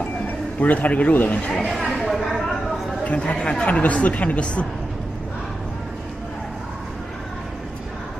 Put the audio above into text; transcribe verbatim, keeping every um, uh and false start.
不是它这个肉的问题了。看看看看这个丝，看这个丝。